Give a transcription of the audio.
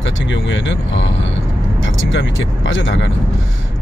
같은 경우에는 박진감 있게 빠져나가는.